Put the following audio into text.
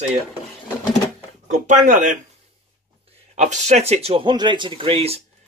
See it. Go bang that in. I've set it to 180 degrees.